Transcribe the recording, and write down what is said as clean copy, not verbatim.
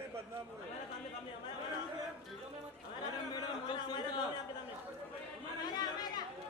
बदनाम हुए। हमारा सामने सामने, हमारा। मैडम, मैडम, लोग। हमारा सामने, आपके सामने।